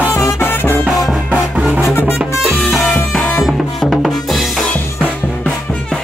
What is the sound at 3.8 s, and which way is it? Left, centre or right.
Drum, centre.